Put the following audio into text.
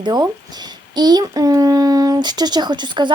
Відео. І що ще хочу сказати.